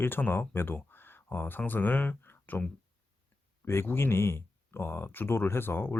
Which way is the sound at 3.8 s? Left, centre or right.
Left.